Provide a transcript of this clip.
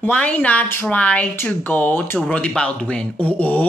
Why not try to go to Rudy Baldwin? Oo.